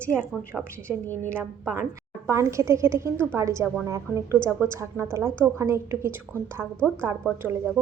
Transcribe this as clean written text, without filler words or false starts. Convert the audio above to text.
এখন সবশেষে নিয়ে নিলাম পান। পান খেতে খেতে কিন্তু বাড়ি যাব না, এখন একটু যাব ছাকনাতলায়, তো ওখানে একটু কিছুক্ষণ থাকবো, তারপর চলে যাব।